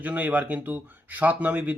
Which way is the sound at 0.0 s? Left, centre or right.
Right.